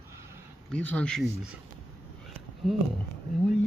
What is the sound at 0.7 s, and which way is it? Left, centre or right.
Speech, centre.